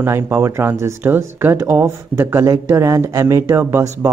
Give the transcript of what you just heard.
power transistors. Cut off the collector and emitter busbar.